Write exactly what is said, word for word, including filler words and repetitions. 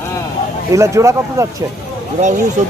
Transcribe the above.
এগুলা জোড়া কত যাচ্ছে? জোড়া।